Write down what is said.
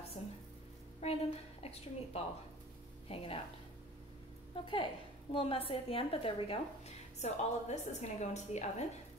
Some random extra meatball hanging out. Okay, a little messy at the end, but there we go. So all of this is going to go into the oven.